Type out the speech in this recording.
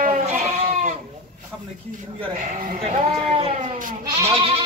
Nga xam ne kii li mu yore mu ngi koy def ci ay doom.